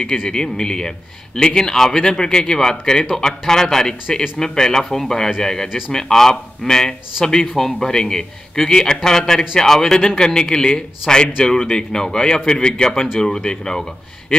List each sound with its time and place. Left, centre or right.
0.0 s a man's voice: centre